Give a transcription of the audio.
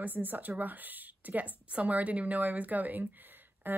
I was in such a rush to get somewhere I didn't even know I was going.